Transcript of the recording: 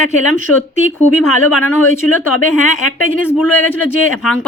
খেলাম, সত্যি খুবই ভালো বানানো হয়েছিল। তবে হ্যাঁ, একটা জিনিস ভুল হয়ে গেছিলো যে ভাং।